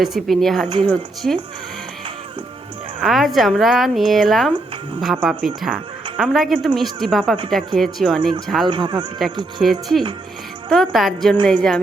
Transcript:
Recipe নিয়ে হাজির হচ্ছি। আজ আমরা নিয়ে এলাম ভাপা পিঠা। আমরা কিন্তু মিষ্টি ভাপা পিঠা খেয়েছি, অনেক ঝাল ভাপা পিঠা কি খেয়েছি? তো তার জন্য এই যে আমি।